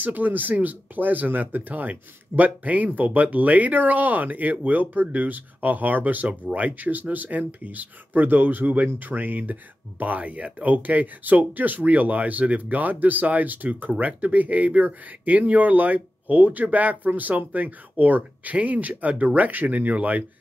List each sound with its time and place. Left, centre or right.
0.0 s speech: right